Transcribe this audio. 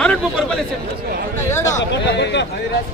430 రూపాయలు.